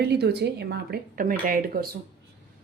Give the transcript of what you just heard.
લીધો છે, એમાં આપણે ટમેટાં એડ કરશું.